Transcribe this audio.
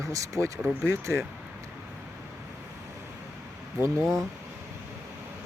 Господь робити, воно.